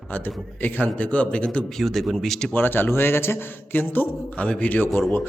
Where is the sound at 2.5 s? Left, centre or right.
Left.